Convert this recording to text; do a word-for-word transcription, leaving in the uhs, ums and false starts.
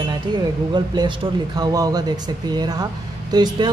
है, ठीक है। Google play store लिखा हुआ होगा, देख सकते हैं ये रहा। तो इस पर।